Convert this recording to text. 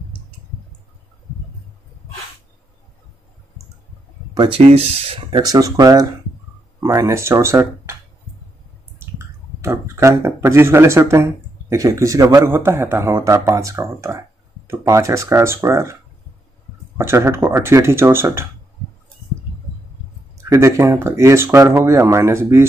25 x square minus 64, तो क्या 25 का ले सकते हैं। देखिए किसी का वर्ग होता है तो हाँ होता है, 5 का होता है, तो 5x का स्क्वायर और 64 को 8 8 64। फिर देखिए यहाँ पर ए स्क्वायर हो गया माइनस बी।